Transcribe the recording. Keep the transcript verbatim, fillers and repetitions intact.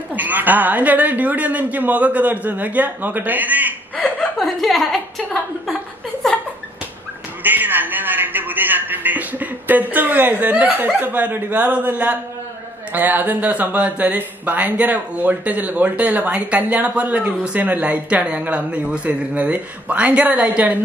ആ, അതിന്റെ ഇടയിൽ ഡ്യൂട്ടി ഒന്ന് എനിക്ക് മുഖമൊക്കെ തുടച്ചു നോക്കിയാ നോക്കട്ടെ. Touch up guys, എന്റെ ടച്ചപ്പ് ആയതോടി വേറെ ഒന്നുമല്ല. അതെന്താ സംഭവം വെച്ചാല് ഭയങ്കര വോൾട്ടേജ് വോൾട്ടേജ് അല്ല, ഭയങ്കര കല്യാണപ്പോലൊക്കെ യൂസ് ചെയ്യുന്ന ലൈറ്റാണ് ഞങ്ങൾ അന്ന് യൂസ് ചെയ്തിരുന്നത്. ഭയങ്കര ലൈറ്റാണ്.